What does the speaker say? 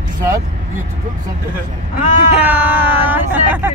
Güzel, beautiful, sen de güzel. Aa, teşekkür.